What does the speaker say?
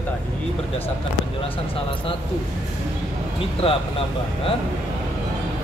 Tadi berdasarkan penjelasan salah satu mitra penambangan.